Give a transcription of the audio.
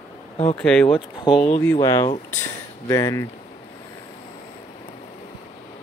Okay, let's pull you out then.